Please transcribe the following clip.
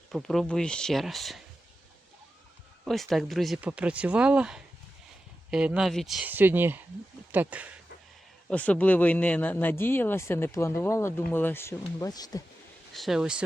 Попробую ще раз. Ось так, друзі, попрацювала. Навіть сьогодні так особливо й не надіялася, не планувала, думала, що, бачите, ще ось.